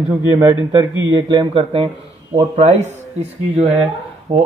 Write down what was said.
क्योंकि ये made in Turkey ये क्लेम करते हैं। और प्राइस इसकी जो है वो